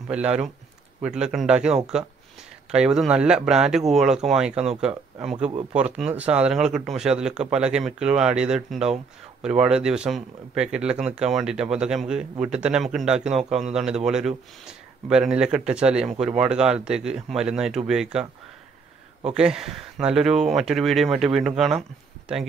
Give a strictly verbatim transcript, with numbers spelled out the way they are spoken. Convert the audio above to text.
അപ്പോൾ എല്ലാവരും വീട്ടിലൊക്കെ ഉണ്ടാക്കി നോക്കുക. കഴിവതും നല്ല ബ്രാൻഡ് കൂവളമൊക്കെ വാങ്ങിക്കാൻ നോക്കുക. നമുക്ക് പുറത്തുനിന്ന് സാധനങ്ങൾ കിട്ടും, പക്ഷേ അതിലൊക്കെ പല കെമിക്കലും ആഡ് ചെയ്തിട്ടുണ്ടാവും ഒരുപാട് ദിവസം പാക്കറ്റിലൊക്കെ നിൽക്കാൻ വേണ്ടിയിട്ട്. അപ്പോൾ അതൊക്കെ നമുക്ക് വീട്ടിൽ തന്നെ നമുക്ക് ഉണ്ടാക്കി നോക്കാവുന്നതാണ്. ഇതുപോലൊരു ഭരണിയിലൊക്കെ ഇട്ടുവെച്ചാൽ നമുക്ക് ഒരുപാട് കാലത്തേക്ക് മരുന്നായിട്ട് ഉപയോഗിക്കാം. ഓക്കെ, നല്ലൊരു മറ്റൊരു വീഡിയോയുമായിട്ട് വീണ്ടും കാണാം. Thank.